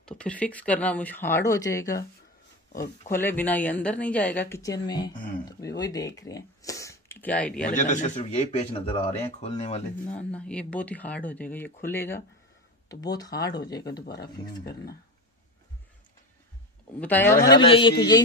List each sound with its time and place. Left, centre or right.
0.0 s speech: centre
3.1 s speech: centre
7.6 s speech: left
10.1 s speech: centre
14.0 s speech: left
17.0 s speech: centre
17.5 s speech: left